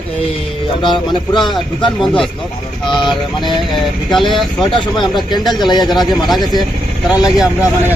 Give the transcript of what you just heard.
এই আমরা মানে পুরা দোকান বন্ধ আসলো। আর মানে বিকালে 6টার সময় আমরা ক্যান্ডেল জ্বালাইয়া যারা যে মারা গেছে তারা লাগে আমরা মানে।